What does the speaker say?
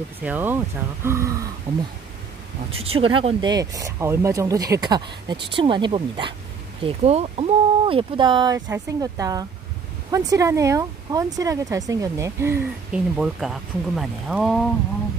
보세요. 자, 어머, 추측을 하건대 얼마 정도 될까? 네, 추측만 해봅니다. 그리고 어머, 예쁘다. 잘생겼다. 훤칠하네요. 훤칠하게 잘생겼네. 얘는 뭘까 궁금하네요.